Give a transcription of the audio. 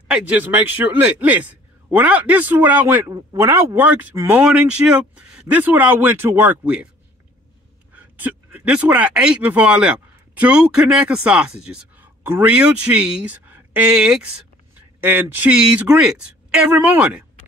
Hey, just make sure. Listen. This is what I went, when I worked morning shift, this is what I went to work with. This is what I ate before I left. 2 Conecuh sausages, grilled cheese, eggs, and cheese grits every morning.